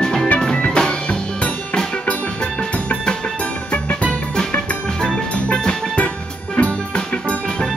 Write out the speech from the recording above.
(no speech)